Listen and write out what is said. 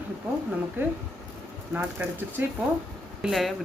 இப்போது நமக்கு நாட் கிடச்சிருச்சு. இப்போது கீழே.